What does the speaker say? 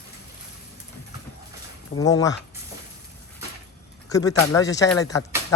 ผมงงอ่ะ ขึ้นไปตัดแล้วจะใช้อะไรตัด